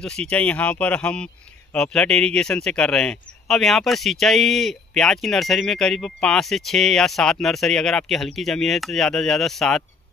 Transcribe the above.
तो सिंचाई यहाँ पर हम फ्लड इरिगेशन से कर रहे हैं। अब यहाँ पर सिंचाई प्याज की नर्सरी में करीब 5 से 6 या 7 नर्सरी, अगर आपकी हल्की ज़मीन है तो ज़्यादा से ज़्यादा 7।